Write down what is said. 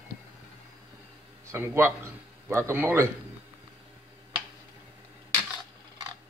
Some guacamole.